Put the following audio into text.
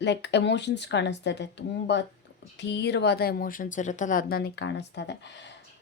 Like emotions ಕಾಣಿಸ್ತಾ ಇದೆ. ತುಂಬ ತೀವ್ರವಾದ ಎಮೋಷನ್ಸ್ ಇರುತ್ತಲ್ಲ, ಅದು ನನಗೆ ಕಾಣಿಸ್ತಾ ಇದೆ.